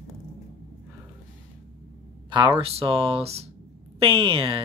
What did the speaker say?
Powersaw's fan.